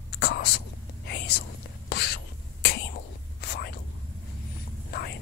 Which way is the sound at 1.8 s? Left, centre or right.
Left.